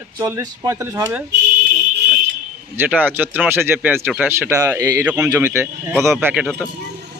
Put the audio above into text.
40-45 হবে। আচ্ছা, যেটা চৈত্র মাসে যে পেঁয়াজটা ওঠে সেটা এরকম জমিতে কত প্যাকেট হতো?